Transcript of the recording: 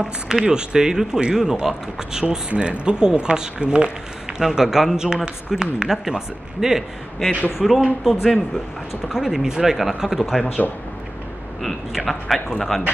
作りをしているというのが特徴っすね。どこもかしくもなんか頑丈な作りになってます。で、フロント全部、ちょっと影で見づらいかな。角度変えましょう。うん、いいかな。はい、こんな感じ。